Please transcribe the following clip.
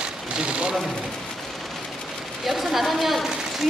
이제 곧 떠나겠네요. 여기서 나가면.